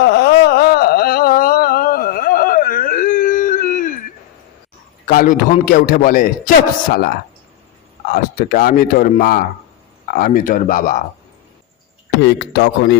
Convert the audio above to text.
কালু ধমকে উঠে বলে, চুপ সালা, আজ থেকে আমি তোর মা, আমি তোর বাবা। ঠিক তখনই।